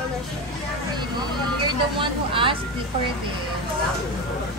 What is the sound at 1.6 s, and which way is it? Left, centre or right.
Speech, centre.